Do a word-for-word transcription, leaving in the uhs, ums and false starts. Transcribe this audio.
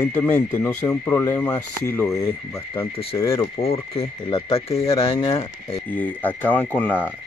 Evidentemente no sea un problema, sí lo es bastante severo, porque el ataque de araña eh, y acaban con la,